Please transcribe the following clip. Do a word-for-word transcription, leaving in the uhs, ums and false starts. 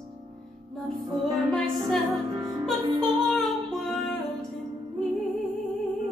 Not for myself, but for a world in need.